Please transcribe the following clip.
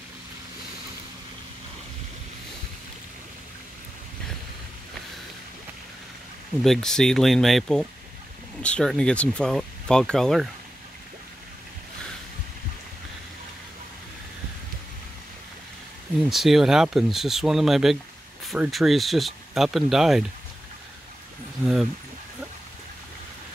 Big seedling maple, starting to get some fall color. You can see what happens. Just one of my big fir trees just up and died. The